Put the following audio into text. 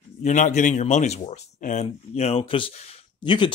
you're not getting your money's worth. And, you know, because you could